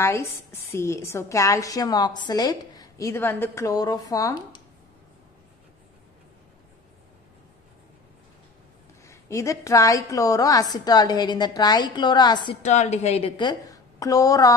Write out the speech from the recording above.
Ca. So calcium oxalate, இது வந்து chloroform, இது ட்ரைக்ளோரோ அசிட்டால்டிஹைடு. இந்த ட்ரைக்ளோரோ அசிட்டால்டிஹைடுக்கு